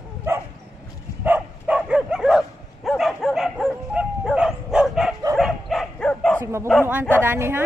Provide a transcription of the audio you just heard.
Sig mabugnuan ta dani ha.